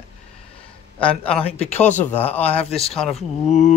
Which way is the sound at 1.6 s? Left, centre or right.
Left.